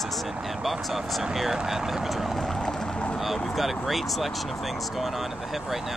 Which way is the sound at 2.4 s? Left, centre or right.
Centre.